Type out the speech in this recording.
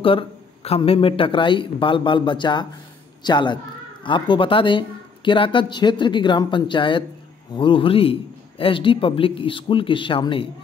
कर खंभे में टकराई, बाल बाल बचा चालक। आपको बता दें, केराकत क्षेत्र की ग्राम panchayat Hurhuri SD public school के सामने।